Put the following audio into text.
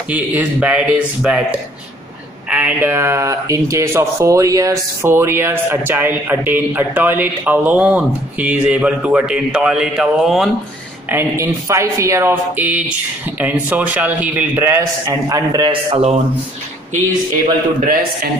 His bed is wet. And in case of 4 years, 4 years a child attain a toilet alone. He is able to attain toilet alone. And in 5 years of age, in social, he will dress and undress alone. He is able to dress and